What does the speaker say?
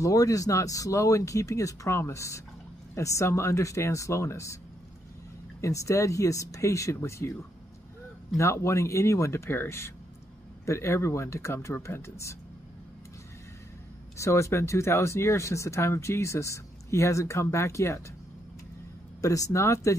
Lord is not slow in keeping his promise, as some understand slowness. Instead, he is patient with you, not wanting anyone to perish, but everyone to come to repentance. So it's been 2,000 years since the time of Jesus. He hasn't come back yet. But it's not that